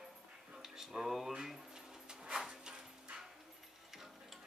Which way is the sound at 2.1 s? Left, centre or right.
Centre.